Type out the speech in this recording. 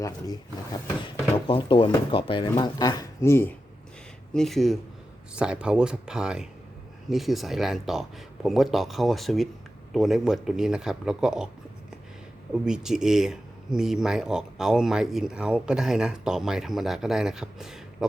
หลังนี้นะครับ แล้วก็ตัวมันประกอบไปอะไรบ้างอ่ะ นี่คือสาย power supply นี่คือสายแลนต่อ ผมก็ต่อเข้าสวิตช์ตัว network ตัวนี้นะครับ แล้วก็ออก VGA มีไมค์ออก out ไมค์ in out ก็ได้นะ ต่อไมค์ธรรมดาก็ได้นะครับ แล้ว